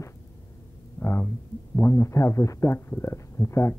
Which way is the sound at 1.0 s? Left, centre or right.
Left.